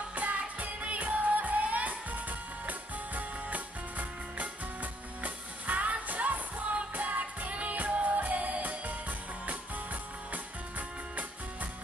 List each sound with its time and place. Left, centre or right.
0.1 s music: right